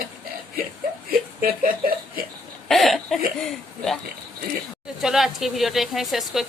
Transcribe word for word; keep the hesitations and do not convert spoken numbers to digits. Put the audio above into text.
তো চলো, আজকে ভিডিওটা এখানে শেষ করছি।